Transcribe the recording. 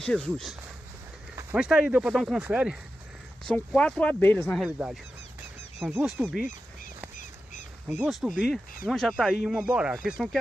Jesus. Mas tá aí, deu pra dar um confere. São quatro abelhas na realidade. São duas tubi. São duas tubi, uma jataí e uma borá. A questão é que